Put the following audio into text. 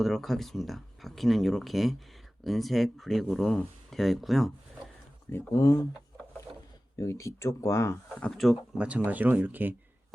보도록 하겠습니다. 바퀴는 이렇게 은색 브릭으로 되어 있고요. 그리고 여기 뒤쪽과 앞쪽 마찬가지로 이렇게.